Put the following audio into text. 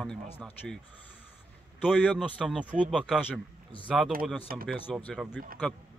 Znači, to je jednostavno fudbal, kažem, zadovoljan sam bez obzira. Kad